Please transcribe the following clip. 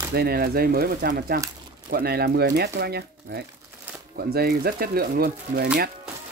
Dây này là dây mới 100%. Cuộn này là 10 m các bác nhé. Đấy. Cuộn dây rất chất lượng luôn, 10 m.